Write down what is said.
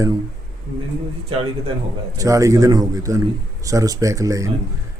نوں؟ مینوں جی 40 کو دن ہو گئے۔ 40 کو دن ہو گئے تہانوں سروس پیک لئے نوں۔